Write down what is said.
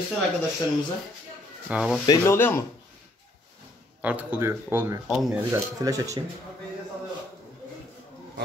Göster arkadaşlarımıza. Aa bak. Belli oluyor mu? Artık oluyor. Olmuyor. Olmuyor, bir dakika flash açayım.